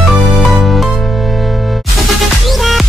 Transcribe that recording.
(no speech)